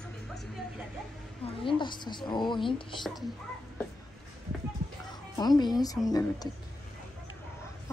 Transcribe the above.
Энд бас энд биш үү. Өн би энэ сүмнэрүүдийг.